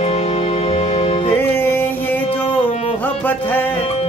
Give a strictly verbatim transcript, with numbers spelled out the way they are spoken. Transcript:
ये जो मोहब्बत है।